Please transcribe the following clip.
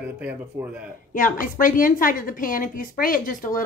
Of the pan before that. Yeah, I spray the inside of the pan. If you spray it just a little.